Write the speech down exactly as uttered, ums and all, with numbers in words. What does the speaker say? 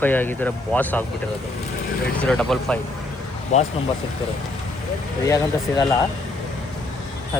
Five ಆಗಿದ್ದರೆ boss ಆಗಿಬಿಟ್ಟಿರೋದು. Eight zero double five boss number ಸಿಗ್ತಿರೋದು. ಫ್ರೀಯಾಗಂತೂ ಸಿಗಲ್ಲ.